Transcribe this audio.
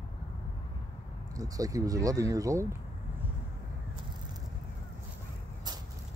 Looks like he was 11 years old.